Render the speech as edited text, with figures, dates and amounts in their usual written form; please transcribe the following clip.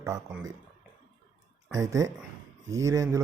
Talk ఉంది. అయితే ఈ రేంజ్లో.